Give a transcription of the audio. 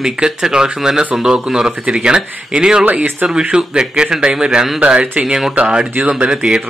മികച്ച കളക്ഷൻ തന്നെ സ്വന്തമാക്കുന്ന ഉറപ്പിച്ചിരിക്കുകയാണ്. ഇനിയുള്ള Easter Vishu vacation time 2 ആഴ്ച ഇനി അങ്ങോട്ട് ആടുജീവിതം തന്നെ തിയേറ്റർ.